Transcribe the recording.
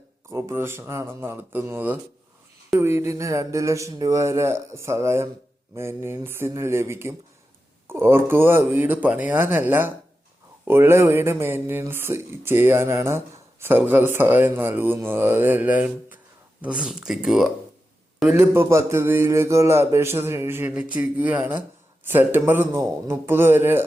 കോർപ്പറേഷനാണ് നടത്തുന്നത്. ഒരു വീടിന് 2 ലക്ഷം രൂപ വരെ സഹായം മെയിന്റനൻസിന് ലഭിക്കും. ഓർക്കുക, വീട് പണിയാനല്ല, ഉള്ള വീട് മെയിന്റനൻസ് ചെയ്യാനാണ് സർക്കാർ സഹായം നൽകുന്നത്. അതെല്ലാവരും ഒന്ന് ശ്രദ്ധിക്കുക. ഇപ്പോൾ പദ്ധതിയിലേക്കുള്ള അപേക്ഷ ക്ഷണിച്ചിരിക്കുകയാണ്. സെപ്റ്റംബർ 30 വരെ.